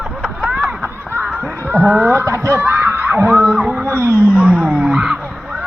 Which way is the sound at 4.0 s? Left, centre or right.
Right.